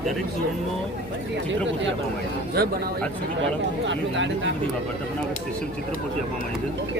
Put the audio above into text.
દરેક ધોરણમાં ચિત્રપોથી આપવામાં આવી છે. આજ સુધી બાળકો પેલી નાની બધી વાપરતા, પણ આ સ્પેશિયલ ચિત્રપોથી આપવામાં આવી છે.